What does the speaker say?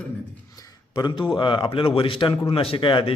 करण्यात येईल. परंतु आपल्याला वरिष्ठांकडून असे काही आदेश?